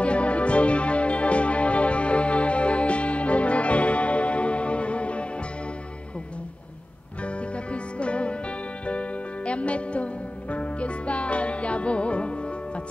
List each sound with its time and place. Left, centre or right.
0.0 s music: left
7.2 s music: left